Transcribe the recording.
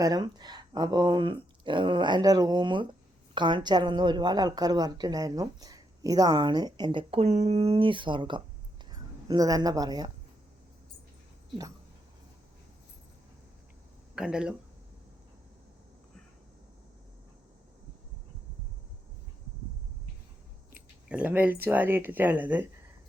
നമസ്കാരം. അപ്പോൾ എന്റെ റൂം കാണിച്ചു തരണമെന്ന് ഒരുപാട് ആൾക്കാർ പറഞ്ഞിട്ടുണ്ടായിരുന്നു. ഇതാണ് എന്റെ കുഞ്ഞി സ്വർഗം എന്ന് തന്നെ പറയാം. കണ്ടല്ലോ. എല്ലാം വലിച്ചു വാരിയിട്ടിട്ടാണ് ഉള്ളത്.